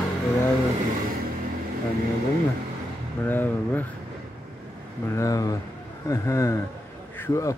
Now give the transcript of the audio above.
Bravo kedi. Anladın mı? Bravo bak. Bravo. Şu.